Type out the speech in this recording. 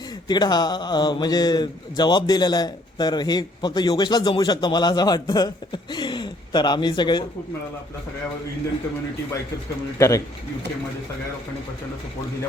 तिकडे हा म्हणजे जबाब दिलेला आहे. तर हे फक्त योगेशलाच जमू शकतं मला असं वाटतं. तर आम्ही सगळे खूप मिळाला आपल्या सगळ्या Indian community, bikers community. Correct. UK मध्ये सगळ्या लोकांनी प्रचंड सपोर्ट दिल्या.